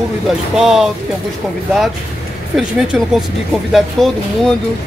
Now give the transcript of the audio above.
Do Asfalto, tem alguns convidados. Infelizmente eu não consegui convidar todo mundo.